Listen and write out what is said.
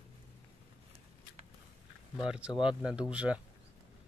Bardzo ładne, duże.